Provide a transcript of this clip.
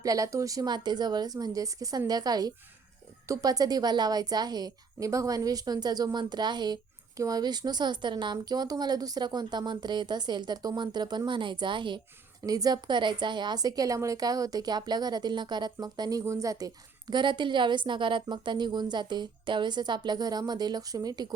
आपल्याला तुळशी मातेजवळच म्हणजेच की संध्याकाळी तुपाचा दिवा लावायचा आहे आणि भगवान विष्णूंचा जो मंत्र आहे किंवा विष्णू सहस्त्रनाम किंवा तुम्हाला दुसरा कोणता मंत्र येत असेल तर तो मंत्र पण म्हणायचा आहे आणि जप करायचा आहे. असे केल्यामुळे काय होते की आपल्या घरातील नकारात्मकता निघून जाते. घरातील ज्यावेळेस नकारात्मकता निघून जाते त्यावेळेसच आपल्या घरामध्ये लक्ष्मी टिकून.